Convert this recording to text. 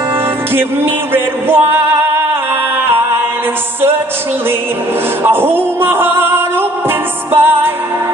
Give me red wine and sertraline. I hold my heart open spine.